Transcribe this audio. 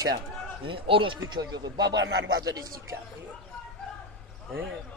Orospu çocuğu, babanın arvadını siker.